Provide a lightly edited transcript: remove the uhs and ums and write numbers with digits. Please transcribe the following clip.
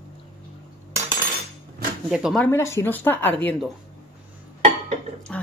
De tomármela si no está ardiendo.